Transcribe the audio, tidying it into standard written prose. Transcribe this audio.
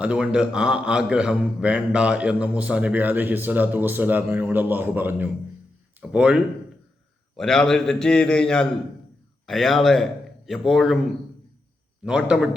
അതുകൊണ്ട് ആ ആഗ്രഹം വേണ്ട എന്ന് മൂസാ നബി അലൈഹി സ്വലാത്തു വസ്സലാമിനോട് അള്ളാഹു പറഞ്ഞു. അപ്പോൾ ഒരാൾ തെറ്റ് ചെയ്ത് കഴിഞ്ഞാൽ അയാളെ എപ്പോഴും നോട്ടമിട്ട്.